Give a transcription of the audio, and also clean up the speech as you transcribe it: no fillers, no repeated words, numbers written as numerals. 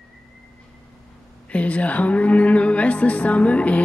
There's a humming in the restless summer air.